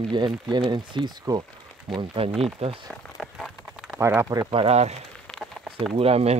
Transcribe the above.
También tienen cisco, montañitas para preparar seguramente.